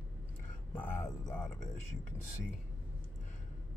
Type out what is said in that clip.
My eyes is out of it, as you can see.